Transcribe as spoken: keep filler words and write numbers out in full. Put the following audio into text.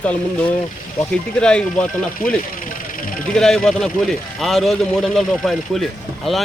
ముందు ఒక ఇటుక రాయికి పోతున్న కూలి, ఇటుక రాయి పోతున్న కూలి ఆ రోజు మూడు వందల రూపాయలు కూలి. అలా.